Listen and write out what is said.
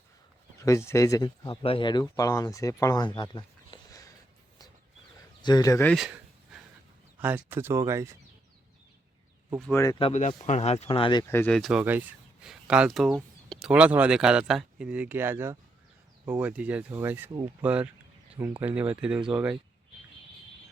રોજ જઈ જઈને આપણે હેડું પાડવાનું છે, પાડવાનું રાતના. જોઈ લો ગાઈસ, આજ તો જો ગાઈસ, ઉપર એટલા બધા ફણ હાથ ફણ આ દેખાય જાય. જો ગાઈસ, કાલ તો થોડા થોડા દેખાતા હતા, એની જગ્યાએ આજે બહુ વધી જાય. જો ગાઈસ, ઉપર ઝૂમ કરીને બતાવી દઉં. જો ગાઈસ.